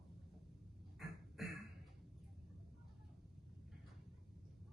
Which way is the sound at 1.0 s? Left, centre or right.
Centre.